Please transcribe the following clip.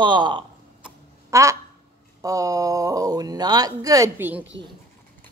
Ball. Uh-oh, not good, Binky.